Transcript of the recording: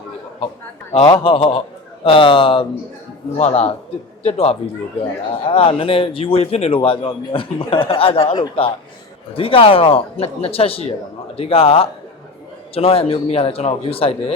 လေးပေါ့ဟုတ်အော်ဟုတ်ဟုတ်ဟုတ်အာဟိုလာတစ်တော်ဗီဒီယိုပြောရလားအဲ့ဒါနည်းနည်းရီဝေဖြစ်နေလို့ပါကျွန်တော်အဲ့ဒါအဲ့လိုကအဓိကတော့နှစ်ချက်ရှိရပေါ့နော်အဓိကကကျွန်တော်ရဲ့အမျိုးသမီးကလည်းကျွန်တော် view site တယ်။